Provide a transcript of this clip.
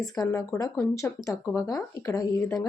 కన్నా కూడా కొంచెం తక్కువగా ఇక్కడ ఈ విధంగా.